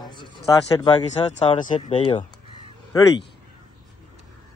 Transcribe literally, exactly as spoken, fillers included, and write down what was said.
चार सेट बाँकी छ, चारवटा सेट भ्याइयो। रेडी।